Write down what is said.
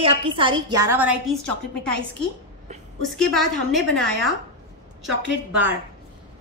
आपकी सारी 11 varieties chocolate मिठाई की। उसके बाद हमने बनाया चॉकलेट बार।